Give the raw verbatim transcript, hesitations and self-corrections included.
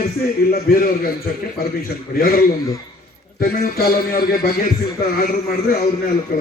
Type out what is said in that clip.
ಇಲ್ಲ ಬೇರೆಯವ್ರಿಗೆ ಹಂಚೋಕೆ ಪರ್ಮಿಷನ್ ಕೊಡಿ, ಎರಡರಲ್ಲೊಂದು. ತಮಿಳು ಕಾಲೋನಿ ಅವ್ರಿಗೆ ಬಗೆಹರಿಸಿ ಅಂತ ಆರ್ಡರ್ ಮಾಡಿದ್ರೆ ಅವ್ರನ್ನೇ ಅಲ್ಲಿ.